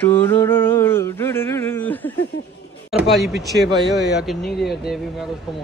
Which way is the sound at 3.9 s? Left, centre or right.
Left.